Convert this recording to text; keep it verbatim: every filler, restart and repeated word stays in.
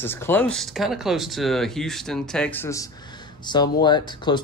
It's close, kind of close to Houston, Texas, somewhat close.